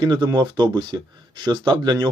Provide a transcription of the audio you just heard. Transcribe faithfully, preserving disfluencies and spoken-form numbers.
Покинутому автобусі, що став для нього.